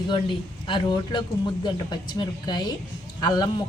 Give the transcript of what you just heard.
ఇదిగోండి ఆ రోట్లో కుమ్ముద్దంట పచ్చిమిరపకాయ, అల్లం.